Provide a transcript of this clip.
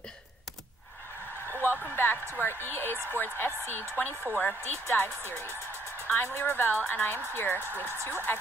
Welcome back to our EA Sports FC 24 Deep Dive Series. I'm Lee Ravel, and I am here with two